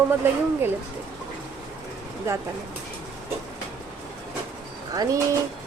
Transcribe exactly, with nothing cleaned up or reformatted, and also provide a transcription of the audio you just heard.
मधलं घेऊन गेलेत ते जाताना. आणि.